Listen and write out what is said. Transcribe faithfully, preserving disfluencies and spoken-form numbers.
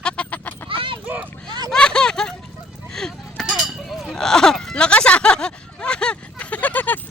Oh, lakas ah.